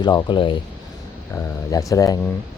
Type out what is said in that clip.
เราก็เลย อยากแสดง